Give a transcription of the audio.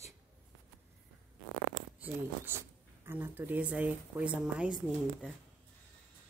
Gente, a natureza é a coisa mais linda.